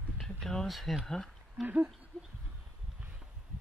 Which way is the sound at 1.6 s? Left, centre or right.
Right.